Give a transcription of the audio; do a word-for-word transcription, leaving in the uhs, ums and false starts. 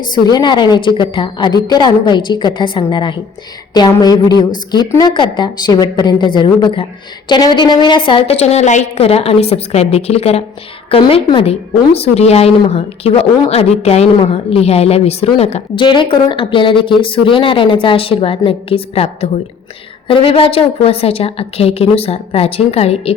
सूर्यनारायणाची कथा, आदित्य रानूबाईची कथा सांगणार आहे. त्यामुळे व्हिडिओ स्किप न करता शेवटपर्यंत जरूर बघा. चॅनलवरती नवीन असाल तर चॅनल लाईक करा आणि सबस्क्राईब देखील करा. कमेंटमध्ये ओम सूर्याय नमः किंवा ओम आदित्याय नमः लिहायला विसरू नका, जेणेकरून आपल्याला देखील सूर्यनारायणाचा आशीर्वाद नक्कीच प्राप्त होईल. रविवारच्या उपवासाच्या आख्यायिकेनुसार प्राचीन काळी एक